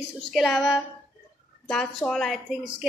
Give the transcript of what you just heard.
उसके अलावा that's all I think. इसके।